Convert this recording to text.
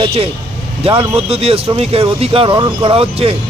যার মধ্য দিয়ে শ্রমিকের অধিকার হরণ করা হচ্ছে।